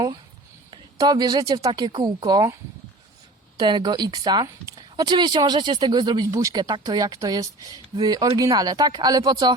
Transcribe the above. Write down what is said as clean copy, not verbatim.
To bierzecie w takie kółko tego Xa. Oczywiście możecie z tego zrobić buźkę, tak to jak to jest w oryginale, tak? Ale po co?